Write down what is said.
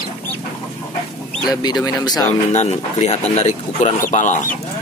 Lebih dominan besar. Dominan kelihatan dari ukuran kepala.